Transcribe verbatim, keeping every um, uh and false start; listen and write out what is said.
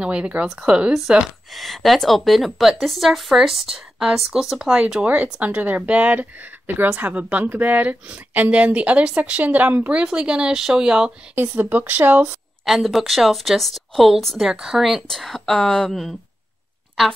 Away the girls' clothes, so that's open. But this is our first uh, school supply drawer. It's under their bed. The girls have a bunk bed. And then the other section that I'm briefly gonna show y'all is the bookshelf. And the bookshelf just holds their current um,